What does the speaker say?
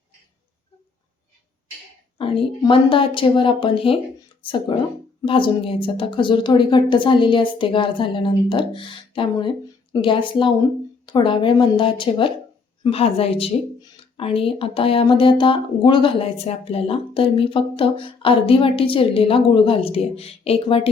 आणि मंद आचेवर आपण हे सगळं भाजून घ्यायचं. आता खजूर थोडी घट्ट झालेली असते गार झाल्यानंतर, त्यामुळे गॅस लावून थोडा वेळ मंद आचेवर भाजायची. आणि आता यामध्ये आता गूळ घालायचं आहे आपल्याला, तर मी फक्त अर्धी वाटी चिरलेला गूळ घालते आहे. एक वाटी.